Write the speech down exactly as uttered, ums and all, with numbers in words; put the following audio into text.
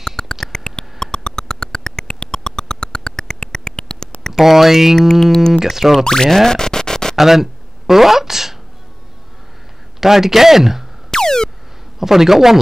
Boing! Get thrown up in the air. And then, what? Died again. I've only got one.